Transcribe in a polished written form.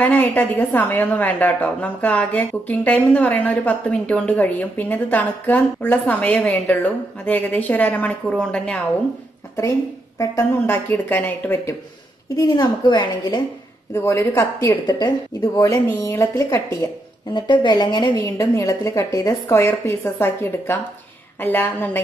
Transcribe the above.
ായിട്ട് അധികം സമയമൊന്നും വേണ്ട കേട്ടോ. നമുക്ക് ആകെ കുക്കിംഗ് ടൈം എന്ന് പറയുന്ന ഒരു 10 മിനിറ്റ് കൊണ്ട് കഴിയും. പിന്നെ ഇത് തണുക്കാൻ ഉള്ള സമയമേ വേണ്ടുള്ളൂ. അത് ഏകദേശം ഒരു അരമണിക്കൂർ കൊണ്ട് തന്നെ ആവും. അത്രയും പെട്ടെന്ന് ഉണ്ടാക്കിയെടുക്കാനായിട്ട് പറ്റും. ഇതിനി നമുക്ക് വേണമെങ്കിൽ ഇതുപോലെ ഒരു കത്തി എടുത്തിട്ട് ഇതുപോലെ നീളത്തിൽ കട്ട് ചെയ്യാം. എന്നിട്ട് വിലങ്ങനെ വീണ്ടും നീളത്തിൽ കട്ട് ചെയ്ത് സ്ക്വയർ പീസസ് ആക്കി എടുക്കാം. അല്ല എന്നുണ്ടെങ്കിൽ